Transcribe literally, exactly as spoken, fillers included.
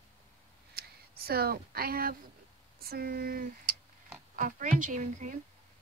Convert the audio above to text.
So I have some off-brand shaving cream.